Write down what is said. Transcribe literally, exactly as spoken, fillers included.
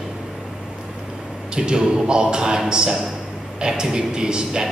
To do all kinds of activities that.